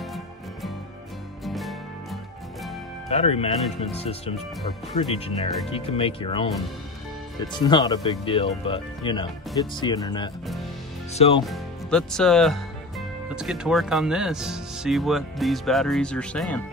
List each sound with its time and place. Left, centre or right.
1.4 s music: centre
3.1 s speech: centre
11.4 s speech: centre